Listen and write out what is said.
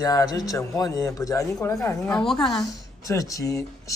呀，这真黄金不假，你过来看，你看。我看看。这金。